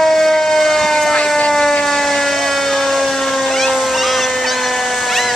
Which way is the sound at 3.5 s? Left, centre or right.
Centre.